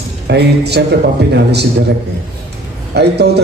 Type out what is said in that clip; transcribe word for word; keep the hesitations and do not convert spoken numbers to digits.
Ay, siyempre, pampinali si Direk eh. I totally